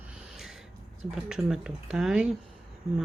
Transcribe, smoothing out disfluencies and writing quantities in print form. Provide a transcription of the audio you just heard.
Zobaczymy tutaj.